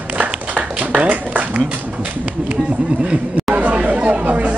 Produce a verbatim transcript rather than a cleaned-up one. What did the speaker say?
Right.